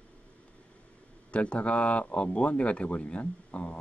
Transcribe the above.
델타가 무한대가 돼버리면